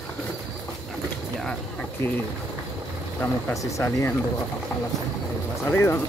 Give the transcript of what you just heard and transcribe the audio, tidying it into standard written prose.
Ya aquí estamos casi saliendo a la salida.